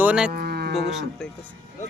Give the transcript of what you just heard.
दोन आहेत, बघू शकताय कसं.